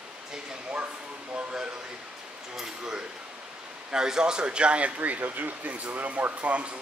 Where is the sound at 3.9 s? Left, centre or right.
Centre.